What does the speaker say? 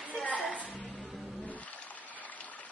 Success.